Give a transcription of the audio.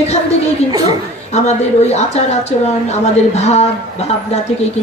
এখান থেকেই কিন্তু আমাদের ওই আচার আচরণ, আমাদের ভাবনা থেকেই।